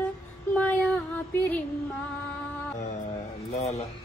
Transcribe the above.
माया पिरिम्मा। ल ल।